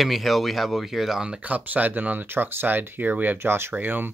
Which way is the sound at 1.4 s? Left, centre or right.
Right.